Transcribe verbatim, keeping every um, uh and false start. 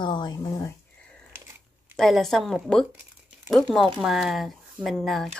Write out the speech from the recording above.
Rồi mọi người, đây là xong một bước, bước một mà mình.